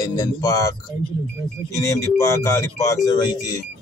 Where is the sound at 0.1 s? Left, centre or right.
Centre.